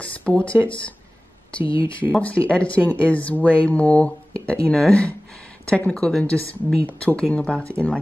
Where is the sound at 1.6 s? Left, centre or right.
Left.